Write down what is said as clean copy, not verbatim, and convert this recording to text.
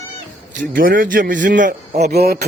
Gönülcüm izin ver. Ablalar.